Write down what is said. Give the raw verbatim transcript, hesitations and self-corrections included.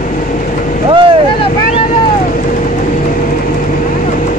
¡Ay! ¡Páralo, páralo!